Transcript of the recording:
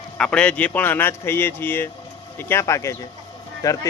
આપણે જે પણ અનાજ ખાઈએ છીએ એ ક્યાં પાકે છે? ધરતી.